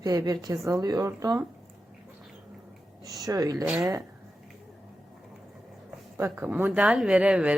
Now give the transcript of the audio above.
Bir kez alıyordum. Şöyle bakın, model vere vere.